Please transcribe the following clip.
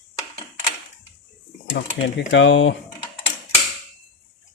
ล็อกแน่นคือเก่า